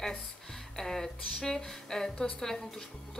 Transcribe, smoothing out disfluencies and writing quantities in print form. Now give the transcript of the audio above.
S3. To jest telefon, który już po